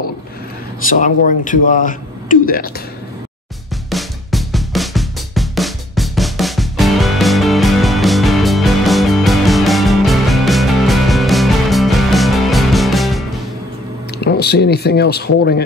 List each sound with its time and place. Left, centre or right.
0.8 s a man's voice: left
3.9 s drum: centre
14.2 s speech: left